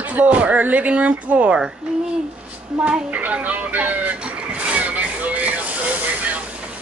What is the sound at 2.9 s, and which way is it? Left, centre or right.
Music, right.